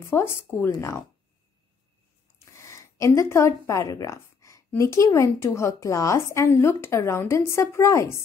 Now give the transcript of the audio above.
For school now. In the third paragraph, Nikki went to her class and looked around in surprise.